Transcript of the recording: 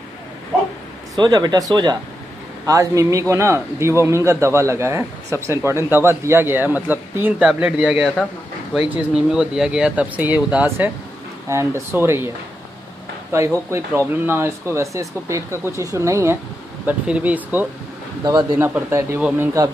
सो जा बेटा सो जा। आज मिम्मी को ना डीवॉर्मिंग का दवा लगा है, सबसे इम्पोर्टेंट दवा दिया गया है, मतलब 3 टैबलेट दिया गया था, वही चीज़ मिम्मी को दिया गया है। तब से ये उदास है एंड सो रही है। तो I hope कोई प्रॉब्लम ना हो इसको। वैसे इसको पेट का कुछ इशू नहीं है, बट फिर भी इसको दवा देना पड़ता है डीवॉर्मिंग का।